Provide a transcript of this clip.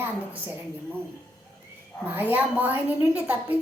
అందుకు శరణ్యము. మాయామోహిని నుండి.